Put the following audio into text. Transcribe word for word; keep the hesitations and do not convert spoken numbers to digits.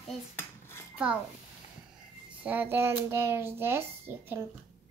This phone. So then there's this. You can.